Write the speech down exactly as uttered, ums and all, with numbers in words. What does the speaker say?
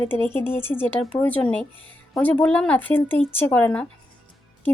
রেখে দিয়েছি যেটার প্রয়োজন নেই। ওই যে বললাম না, ফেলতে ইচ্ছে করে না।